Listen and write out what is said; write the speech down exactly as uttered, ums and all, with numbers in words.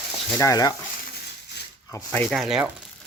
ใช้ได้แล้ว เอาไปได้แล้ว